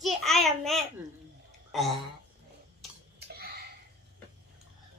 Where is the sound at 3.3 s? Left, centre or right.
Right.